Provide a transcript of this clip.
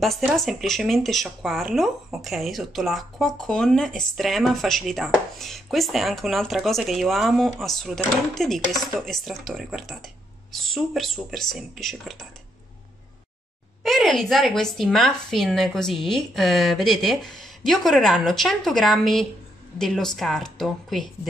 Basterà semplicemente sciacquarlo, ok, sotto l'acqua con estrema facilità. Questa è anche un'altra cosa che io amo assolutamente di questo estrattore, guardate. Super super semplice, guardate. Per realizzare questi muffin così, vedete, vi occorreranno 100 grammi dello scarto, qui.